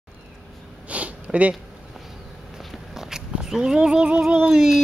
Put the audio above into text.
おいで。そうそうそうそうそう。